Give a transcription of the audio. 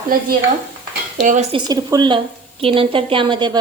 आपलं जिरं व्यवस्थित फुललं की नंतर त्यामध्ये.